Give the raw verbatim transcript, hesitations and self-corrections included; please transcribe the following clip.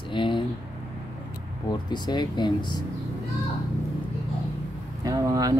And forty seconds. Yan, mga ano.